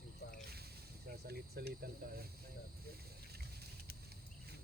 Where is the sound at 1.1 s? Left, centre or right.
Right.